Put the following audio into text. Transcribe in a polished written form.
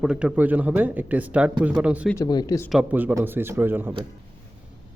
Protector প্রয়োজন হবে, একটি start push button switch এবং একটি stop push button switch প্রয়োজন হবে।